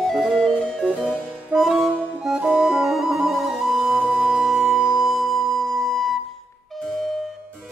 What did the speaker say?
(no speech)